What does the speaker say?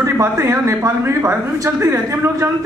बातें यहाँ नेपाल में भी भारत में भी चलती रहती है, हम लोग जानते।